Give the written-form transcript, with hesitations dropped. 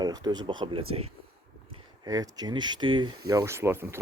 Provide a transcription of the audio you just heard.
Özü baxa biləcək. Həyət genişdir, yağış suları üçün.